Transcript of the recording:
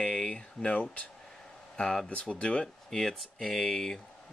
A note, this will do it. It's a